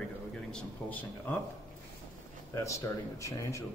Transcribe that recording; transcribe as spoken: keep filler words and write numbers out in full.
We go, we're getting some pulsing up. That's starting to change. It'll